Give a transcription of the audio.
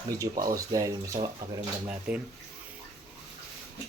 Medyo paos dahil masama pakiramdam natin.